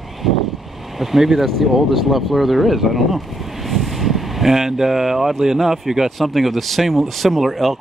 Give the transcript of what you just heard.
Maybe that's the oldest Lafleur there is, I don't know. And oddly enough, you got something of the same similar ilk.